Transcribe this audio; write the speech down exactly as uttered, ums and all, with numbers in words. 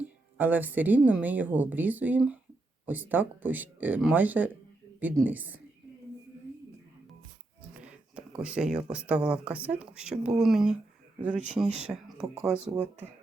Але все рівно ми його обрізуємо ось так, майже під низ. Так, ось я його поставила в касетку, щоб було мені зручніше показувати.